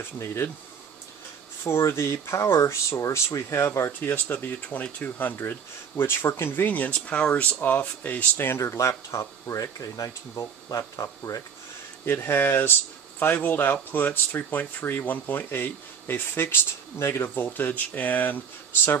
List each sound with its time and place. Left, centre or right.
0.2 s speech: left
1.6 s speech: left
2.6 s speech: left
5.4 s speech: left
6.7 s speech: left
8.5 s speech: left
10.7 s speech: left
12.0 s speech: left
17.3 s speech: left